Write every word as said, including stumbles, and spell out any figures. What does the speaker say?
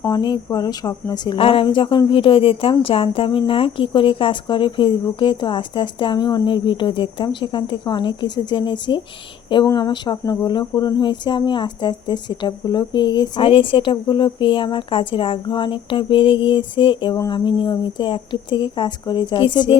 অনেক বড় স্বপ্ন ছিল। আর আমি যখন ভিডিও দিতাম জানতামই না কি করে কাজ করে ফেসবুকে। তো আস্তে আস্তে আমি অন্যের ভিডিও দেখতাম, সেখান থেকে অনেক কিছু জেনেছি এবং আমার স্বপ্নগুলো পূরণ হয়েছে। আমি আস্তে আস্তে সেট আপগুলো পেয়ে গেছি। আর এই সেট আপগুলো পেয়ে আমার কাজের আগ্রহ অনেকটা বেড়ে গিয়েছে এবং আমি নিয়মিত অ্যাক্টিভ থেকে কাজ করে যাচ্ছি। কিছুদিন।